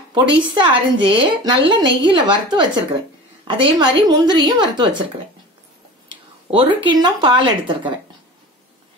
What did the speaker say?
பொடிசா அரிஞ்சு நல்ல நெய்யில வறுத்து வச்சிருக்கிறேன். அதே மாதிரி முந்திரியும் வறுத்து வச்சிருக்கிறேன். ஒரு கிண்ணம் பால் எடுத்திருக்கிறேன்.